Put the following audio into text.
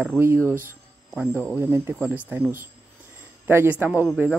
Ruidos, obviamente cuando está en uso. Entonces, allí estamos volviendo a